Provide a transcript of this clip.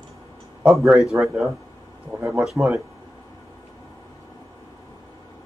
upgrades right now. Don't have much money.